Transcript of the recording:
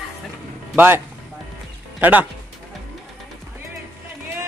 Bye, Tata.